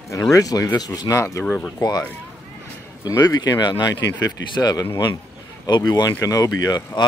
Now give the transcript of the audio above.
And originally this was not the River Kwai. The movie came out in 1957 when Obi-Wan Kenobi